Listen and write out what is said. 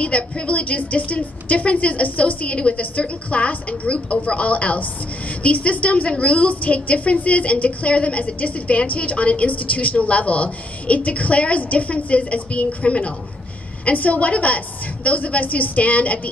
That privileges differences associated with a certain class and group over all else. These systems and rules take differences and declare them as a disadvantage on an institutional level. It declares differences as being criminal. And so what of us, those of us who stand at the